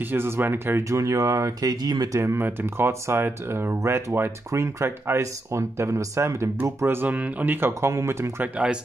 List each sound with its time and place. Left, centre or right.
0.0 s speech: right
0.8 s speech: right
2.1 s speech: right
7.1 s speech: right
7.9 s speech: right